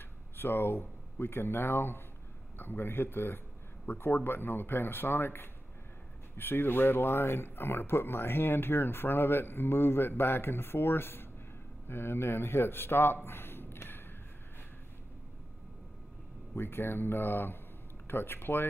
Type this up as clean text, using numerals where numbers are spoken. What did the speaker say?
So we can now, I'm going to hit the record button on the Panasonic. You see the red line. I'm going to put my hand here in front of it, move it back and forth, and then hit stop. We can touch play.